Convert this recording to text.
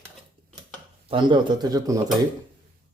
तांब्या होता त्याच्यातून आता हे.